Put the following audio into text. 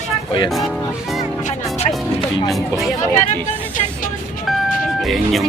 O yan. Building ng post office. Ayan yung